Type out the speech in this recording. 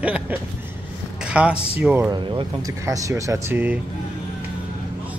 Kasior. Welcome to Kasior, साथी।